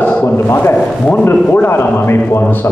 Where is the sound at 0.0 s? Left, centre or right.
Centre.